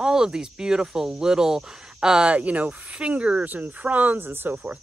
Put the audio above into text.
All of these beautiful little, you know, fingers and fronds and so forth.